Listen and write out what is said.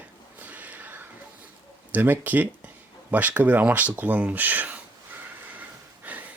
Demek ki başka bir amaçla kullanılmış.